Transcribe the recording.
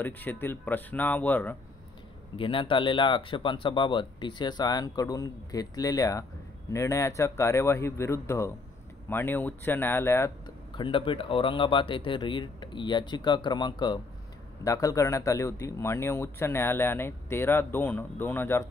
परीक्षेतील प्रश्नावर घेण्यात आलेल्या आक्षेपांबाबत TCS आयनकडून घेतलेल्या निर्णयाच्या कार्यवाहीविरुद्ध माननीय उच्च न्यायालयात खंडपीठ औरंगाबाद येथे रिट याचिका क्रमांक दाखल करण्यात आली होती. माननीय उच्च न्यायालयाने 13/2/2000.